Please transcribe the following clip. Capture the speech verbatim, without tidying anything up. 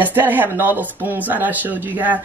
Instead of having all those spoons that I showed you guys,